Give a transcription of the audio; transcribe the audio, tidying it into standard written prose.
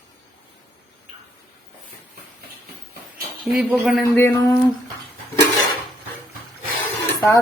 ಈ ಪೊಗಣೆಂದೇನು?